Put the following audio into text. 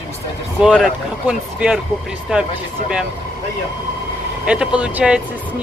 Город, как он сверху, представьте себе. Это получается.